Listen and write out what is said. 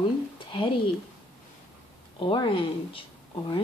Teddy. Orange. Orange.